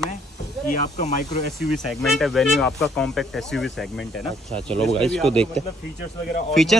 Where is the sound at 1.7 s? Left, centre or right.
Centre.